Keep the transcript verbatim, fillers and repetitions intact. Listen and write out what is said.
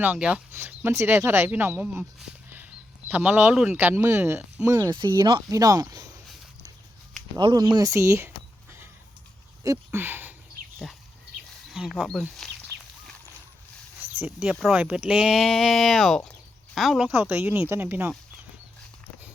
น้องเดี๋ยว มันสิได้เท่าไหร่พี่น้องบ่ ถ้ามาล้อรุ่นกันมือมือสีเนาะพี่น้อง ล้อรุ่นมือสี อึบ เดี๋ยว ให้เลาะเบิ่ง เสร็จเรียบร้อยเบิดแล้วเอ้ารองเท้าเตยอยู่นี่ตัวนี้พี่น้อง